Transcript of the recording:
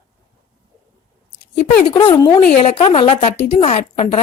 இப்போ இது கூட ஒரு 3 ஏலக்காய் நல்லா தட்டிட்டு நான் ஆட் பண்ணுறேன்.